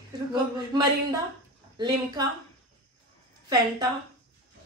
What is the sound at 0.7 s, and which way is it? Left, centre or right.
A woman's voice, centre.